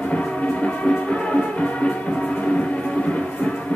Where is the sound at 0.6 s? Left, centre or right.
Left.